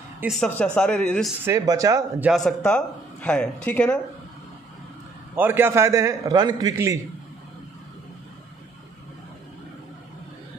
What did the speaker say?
इस सब सारे रिस्क से बचा जा सकता है, ठीक है ना। और क्या फ़ायदे हैं? Run quickly.